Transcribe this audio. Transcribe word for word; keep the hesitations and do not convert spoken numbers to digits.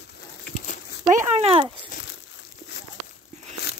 Wait on us.